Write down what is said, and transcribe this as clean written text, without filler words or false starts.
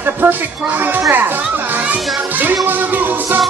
The perfect crawling crab. Do you wanna groove some?